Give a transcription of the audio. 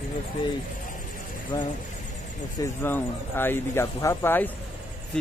Vocês vão aí ligar pro rapaz.